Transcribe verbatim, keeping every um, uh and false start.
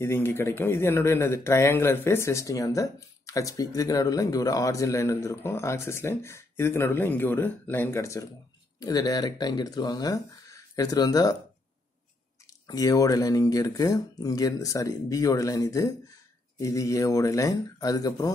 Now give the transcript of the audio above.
இது இங்கே கிடைக்கும். இது என்னுடைய என்னது triangular face resting on the H P. இதுக்கு நடுவில் இங்கே ஒரு ஆரிஜின் லைன் இருந்திருக்கும், ஆக்சிஸ் லைன். இதுக்கு நடுவில் இங்கே ஒரு லைன் கிடச்சிருக்கும். இதை டைரெக்டாக இங்கே எடுத்துருவாங்க. எடுத்துகிட்டு வந்தால் ஏவோட லைன் இங்கே இருக்குது, இங்கேருந்து சாரி பியோட லைன் இது, இது ஏவோட லைன். அதுக்கப்புறம்.